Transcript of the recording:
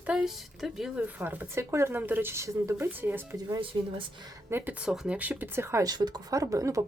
Вертаюсь до білої фарби. Цей колір нам, до речі, ще знадобиться, я сподіваюся, він у вас не підсохне. Якщо підсихають швидко фарби, ну,